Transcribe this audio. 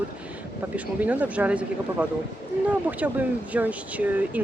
Papież mówi, no dobrze, ale z jakiego powodu? No, bo chciałbym wziąć.